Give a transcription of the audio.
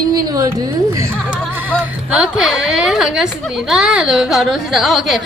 윈윈월드. 오케이, 반갑습니다. 여러분 바로 시작. 오케이.